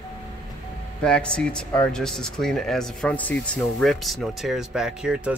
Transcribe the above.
Back seats are just as clean as the front seats, no rips, no tears back here. It does